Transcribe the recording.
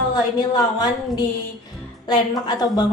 Kalau ini lawan di landmark atau.